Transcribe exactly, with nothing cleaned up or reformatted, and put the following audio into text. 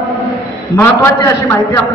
महत्वाची अशी माहिती आपल्या.